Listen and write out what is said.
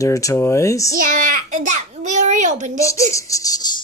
Toys. Yeah, that we already opened it.